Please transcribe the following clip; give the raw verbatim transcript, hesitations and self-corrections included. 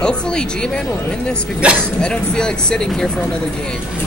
Hopefully G-Man will win this because I don't feel like sitting here for another game.